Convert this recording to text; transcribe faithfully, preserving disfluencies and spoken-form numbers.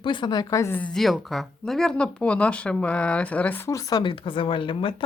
Підписана якась сделка. Наверно, по нашим е, ресурсам, рідкоземельним металам.